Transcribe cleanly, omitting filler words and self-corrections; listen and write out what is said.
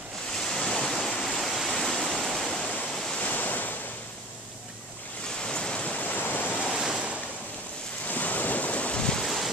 (no speech)